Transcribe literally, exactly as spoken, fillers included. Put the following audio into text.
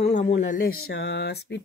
Lamula lesha speed.